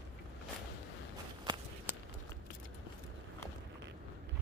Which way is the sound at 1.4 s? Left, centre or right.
Centre.